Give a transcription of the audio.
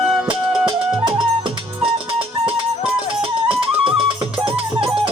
(no speech)